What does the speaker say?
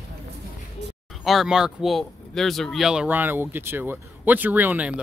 All right, Mark. Well, there's a yellow rhino. We'll get you. What's your real name, though?